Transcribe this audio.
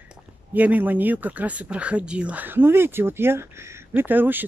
Я мимо нее как раз и проходила. Ну, видите, вот я в этой роще.